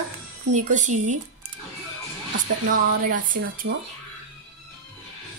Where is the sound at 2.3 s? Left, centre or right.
Right.